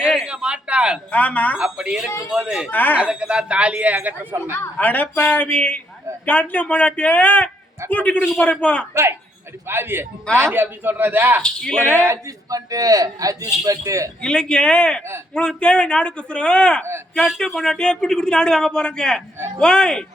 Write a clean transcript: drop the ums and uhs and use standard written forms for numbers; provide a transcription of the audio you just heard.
நெருங்க மாட்டான். ஆமா. அப்படி இருக்கும்போது அதுக்குதான் தாலியை அகற்ற சொன்னேன். அடப்பாவி, கண்ணு முன்னாடி கூட்டி கொடுக்க போறேன் இப்போ. ஏய், அடி பாவி, ஏன்டி அப்படி சொல்றத? இல்ல. Adjustment adjustment. இல்லைங்க, உங்களுக்கு தேவை நாடு குசுரு கட்டு பொண்டாட்டி கூட்டி கொடுத்து நாடு வாங்க போறேங்க. ஓய்.